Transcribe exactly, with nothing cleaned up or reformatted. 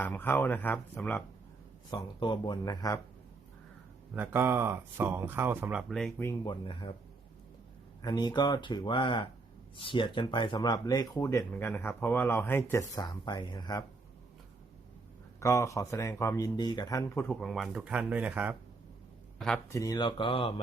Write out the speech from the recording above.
ามเข้านะครับสำหรับ สองตัวบนนะครับ แล้วก็สองเข้าสำหรับเลขวิ่งบนนะครับ อันนี้ก็ถือว่าเฉียดกันไปสำหรับเลขคู่เด่นเหมือนกันนะครับ เพราะว่าเราให้เจ็ดสามไปนะครับ ก็ขอแสดงความยินดีกับท่านผู้ถูกรางวัลทุกท่านด้วยนะครับ ครับ ทีนี้เราก็มา